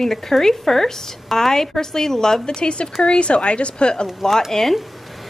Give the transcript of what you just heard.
The curry first. I personally love the taste of curry, so I just put a lot in.